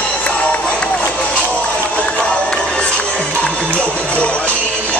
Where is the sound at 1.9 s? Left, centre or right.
Left.